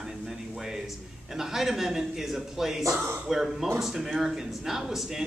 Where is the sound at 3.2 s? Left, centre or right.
Centre.